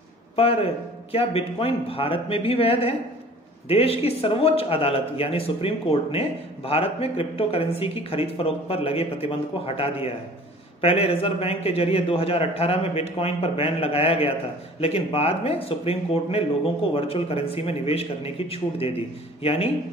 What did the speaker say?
पर क्या बिटकॉइन भारत में भी वैध है? देश की सर्वोच्च अदालत यानी सुप्रीम कोर्ट ने भारत में क्रिप्टो करेंसी की खरीद फरोख्त पर लगे प्रतिबंध को हटा दिया है। पहले रिजर्व बैंक के जरिए 2018 में बिटकॉइन पर बैन लगाया गया था, लेकिन बाद में सुप्रीम कोर्ट ने लोगों को वर्चुअल करेंसी में निवेश करने की छूट दे दी, यानी।